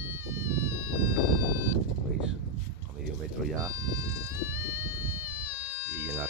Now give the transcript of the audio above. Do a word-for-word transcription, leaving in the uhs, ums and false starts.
¿Veis? A medio metro ya. Y en la